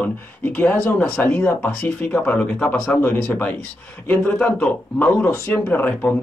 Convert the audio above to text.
Y que haya una salida pacífica para lo que está pasando en ese país. Y entre tanto, Maduro siempre respondió.